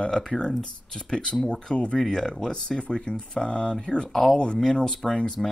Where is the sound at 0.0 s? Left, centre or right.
Centre.